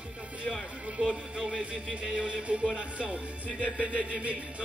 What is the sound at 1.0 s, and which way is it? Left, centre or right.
Music, right.